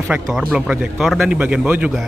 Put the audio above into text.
Reflektor, belum proyektor, dan di bagian bawah juga